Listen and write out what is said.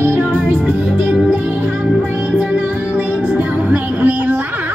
Did they have brains or knowledge? Don't make me laugh.